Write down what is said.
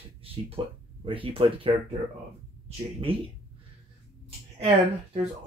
Where he played the character of Jamie. And there's